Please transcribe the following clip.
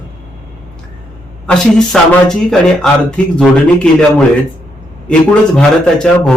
अशी ही सामाजिक आणि आर्थिक जोडणी केल्यामुळेच एकूणच भारताच्या.